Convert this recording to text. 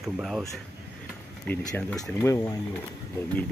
Acostumbrados, iniciando este nuevo año 2020.